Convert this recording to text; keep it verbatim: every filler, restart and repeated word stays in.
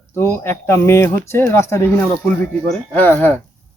তো একটা মেয়ে হচ্ছে রাস্তা দেখি না আমরা ফুল বিক্রি করে। হ্যাঁ হ্যাঁ।